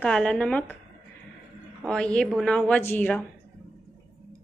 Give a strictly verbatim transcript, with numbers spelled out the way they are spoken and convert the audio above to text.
काला नमक और ये भुना हुआ जीरा।